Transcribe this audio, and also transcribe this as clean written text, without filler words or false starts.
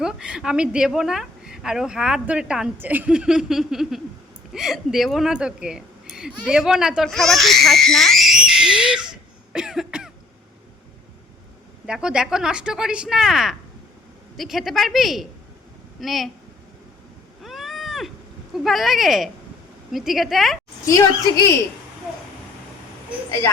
আমি দেব না, আর ও হাত ধরে টানছে। দেবো না তোকে, দেবো না, তোর খাবার তুই খাস না। ইস, দেখো দেখো, নষ্ট করিস না। তুই খেতে পারবি? নে। খুব ভালো লাগে মিষ্টি খেতে। কি হচ্ছে কি? এই যে।